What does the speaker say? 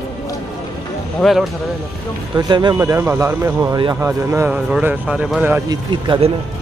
तो इस टाइम मैं मध्यान्ह बाज़ार में हूँ और यहाँ जो है ना रोड सारे बंद है। आज ईद का दिन है।